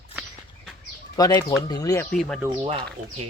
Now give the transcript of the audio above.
ก็ได้ผลถึงเรียกพี่มาดูว่า โอเค